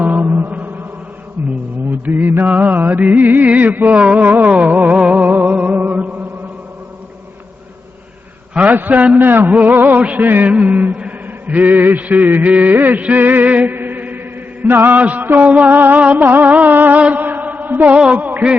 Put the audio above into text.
মদিনারি পর। হাসান হোসেন হেসে হেসে নাচত আমার বক্ষে।